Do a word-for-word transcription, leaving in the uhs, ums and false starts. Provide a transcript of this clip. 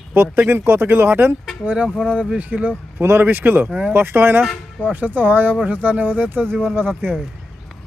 প্রত্যেকদিন কত কিলো হাঁটেন? ওইরকম পনেরো বিশ কিলো। পনেরো বিশ কিলো। হ্যাঁ। কষ্ট হয় না? কষ্ট তো হয় অবশ্য, তা নেই, ওদের তো জীবন বাঁচাতে হবে।